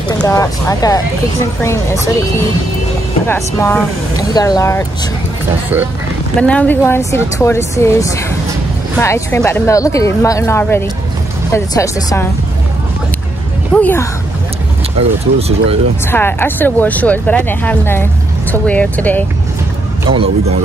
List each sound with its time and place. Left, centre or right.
0.2 s speech: centre
3.3 s speech: centre
6.4 s speech: centre
13.7 s speech: centre
15.0 s speech: centre
16.1 s speech: centre
20.1 s speech: centre